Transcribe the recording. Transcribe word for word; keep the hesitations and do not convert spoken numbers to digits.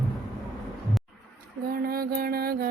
गण गण.